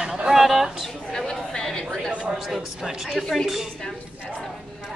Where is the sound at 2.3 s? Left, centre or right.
Centre.